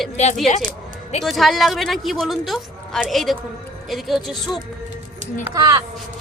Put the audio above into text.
দিয়েছে, তো ঝাল লাগবে না কি বলুন তো। আর এই দেখুন এদিকে হচ্ছে স্যুপ। খা।